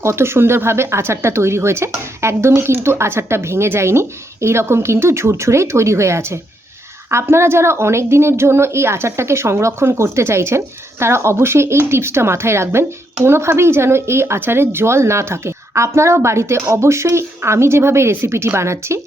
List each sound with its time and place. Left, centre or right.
0.0 s speech: right